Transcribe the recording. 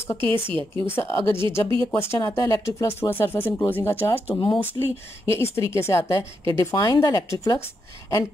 उसका केस ही है, क्योंकि अगर ये जब भी ये क्वेश्चन आता है electric flux through surface enclosing का चार्ज, तो मोस्टली ये इस तरीके से आता है कि define the electric flux and।